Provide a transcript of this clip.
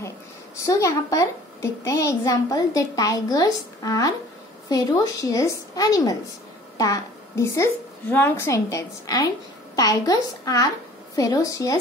है। सो यहाँ पर देखते हैं example, the tigers are ferocious animals. This is wrong sentence and tigers are ferocious.